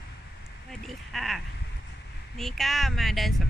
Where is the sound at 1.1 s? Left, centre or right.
Centre.